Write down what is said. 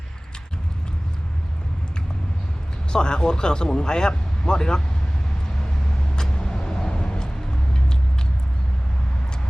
เซาะหาโอดเครื่องสมุนไพรครับ เหมาะดีเนาะ